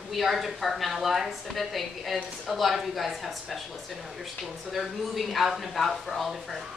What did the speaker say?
We are departmentalized a bit, and a lot of you guys have specialists in your school, so they're moving out and about for all different.